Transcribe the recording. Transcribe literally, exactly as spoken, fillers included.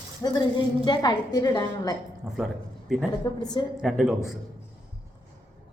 ഇത് ധൃജിന്റെ കഴുത്തിലിടാനുള്ള മഫ്ലർ, പിന്നെ അതൊക്കെ പിടിച്ച് രണ്ട് ഗ്ലൗസ്.